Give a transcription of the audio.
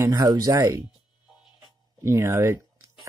Jose. You know, it.